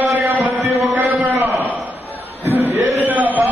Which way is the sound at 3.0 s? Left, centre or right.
Right.